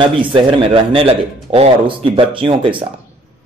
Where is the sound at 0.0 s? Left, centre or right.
Right.